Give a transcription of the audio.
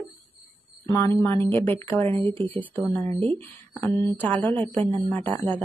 Morning మార్నింగే bed cover అనేది తీసేస్తూ ఉన్నానండి. చాలా రోజులు అయిపోయిందనమాట. దాదాపు.